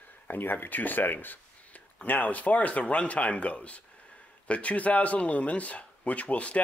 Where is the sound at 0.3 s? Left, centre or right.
Left.